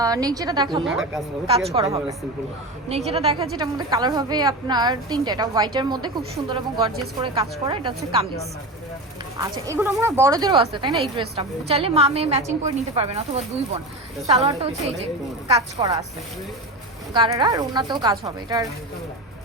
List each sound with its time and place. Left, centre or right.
0.0 s a woman's voice: centre
0.9 s a woman's voice: centre
1.5 s a woman's voice: centre
7.2 s a woman's voice: centre
9.4 s a woman's voice: centre
17.2 s a woman's voice: centre